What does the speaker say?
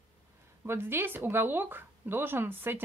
Вот здесь уголок должен с этим.